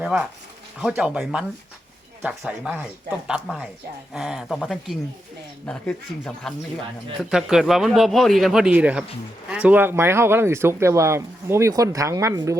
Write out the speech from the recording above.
ปลว่าเขาจะเอาใบมัน จากใสมาให้ต้องตัดมาให้ จ้ะ ต้องมาทั้งกิ่ง แม่น นั่นคือสิ่งสำคัญนี่คืออันนั้น ถ้าเกิดว่ามันบ่พอดีกันพอดีเลยครับสมมุติว่าไหมเฮากำลังสิสุกแต่ว่าบ่มีคนถางมันหรือ